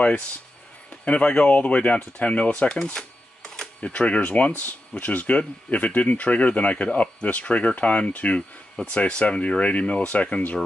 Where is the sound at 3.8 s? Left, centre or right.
Left.